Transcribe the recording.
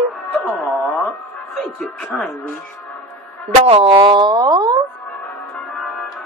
Aw, thank you kindly. Aww.